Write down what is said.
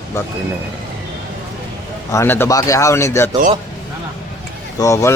બાકી નહીં. આને તો બાકી હાવ નહીં દેતો તો ભલે.